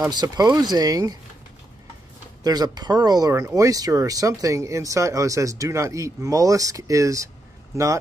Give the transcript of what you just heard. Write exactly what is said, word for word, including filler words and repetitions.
I'm supposing there's a pearl or an oyster or something inside. Oh, it says do not eat. Mollusk is not